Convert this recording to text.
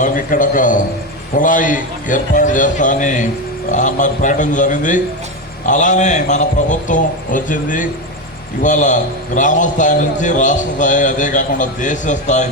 ఇక్కడ ఒక కుళాయి ఏర్పాటు చేస్తామని మరి ప్రకటన జరిగింది. అలానే మన ప్రభుత్వం వచ్చింది. ఇవాళ గ్రామ స్థాయి నుంచి రాష్ట్ర స్థాయి, అదే కాకుండా దేశ స్థాయి.